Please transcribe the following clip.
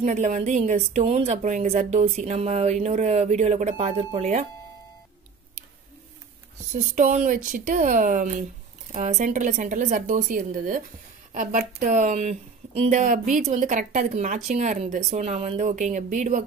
அதில் வந்து இங்கே ஸ்டோன்ஸ், அப்புறம் இங்கே ஜர்தோசி, நம்ம இன்னொரு வீடியோவில் கூட பார்த்துருப்போம் இல்லையா. ஸோ ஸ்டோன் வச்சுட்டு சென்டரில் ஜர்தோசி இருந்தது. பட் இந்த பீட்ஸ் வந்து கரெக்டாக அதுக்கு மேட்சிங்காக இருந்தது. ஸோ நான் வந்து ஓகே இங்கே பீட் ஒர்க்.